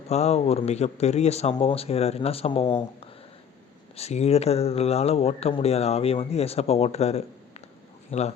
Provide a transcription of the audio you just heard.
ஒரு மிகப்பெரிய சம்பவம் செய்கிறார். என்ன சம்பவம்? சீடர்களால் ஓட்ட முடியாத ஆவியை வந்து ஏசப்பா ஓட்டுறாரு. ஓகேங்களா?